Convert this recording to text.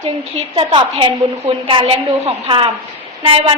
จึงคิดจะตอบแทนบุญคุณการเลี้ยงดูของพราหมณ์ ในวัน